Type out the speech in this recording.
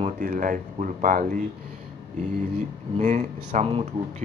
Monte live pou l pale, men sa montre w ke.